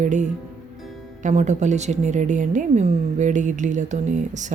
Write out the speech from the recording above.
వేడి టమాటో పల్లి చట్నీ రెడీ అండి. మేము వేడి ఇడ్లీలతోనే.